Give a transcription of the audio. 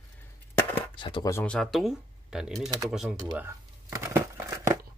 101 dan ini 102.